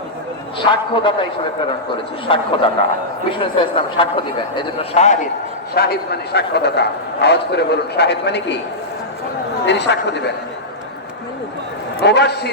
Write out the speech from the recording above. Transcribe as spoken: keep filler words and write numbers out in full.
সাক্ষ্যদাতা হিসেবে প্রেরণ করেছি। সাক্ষ্যদাতা, বিষ্ণু ইসা ইসলাম সাক্ষ্য দিবেন, এজন্য শাহিদ। শাহিদ মানে সাক্ষ্যদাতা। আওয়াজ করে বলুন, শাহিদ মানে কি? তিনি সাক্ষ্য দিবেন। মুবাশশির।